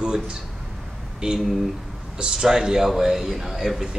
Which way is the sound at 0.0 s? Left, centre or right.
Right.